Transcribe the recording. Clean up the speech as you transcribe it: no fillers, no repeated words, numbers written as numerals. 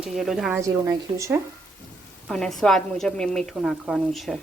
જેટલું ધાણા જીરું નાખ્યું છે અને સ્વાદ મુજબ મેં મીઠું નાખવાનું છે.